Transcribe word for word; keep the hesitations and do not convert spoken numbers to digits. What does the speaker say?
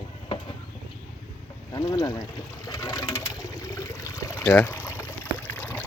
Ya.